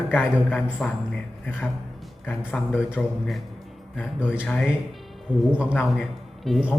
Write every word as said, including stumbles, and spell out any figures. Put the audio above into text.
กายโดยการฟังเนี่ยนะครับการฟังโดยตรงเนี่ย นะโดยใช้หูของเราเนี่ยหูของ